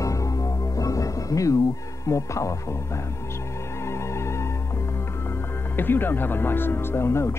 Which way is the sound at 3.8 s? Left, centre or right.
Left.